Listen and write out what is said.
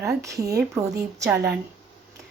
ঘিয়ের প্রদীপ জ্বালান।